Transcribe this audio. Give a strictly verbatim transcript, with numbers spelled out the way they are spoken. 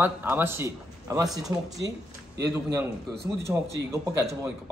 아마씨 아마씨 처먹지, 얘도 그냥 그 스무디 처먹지, 이것밖에 안 처먹으니까.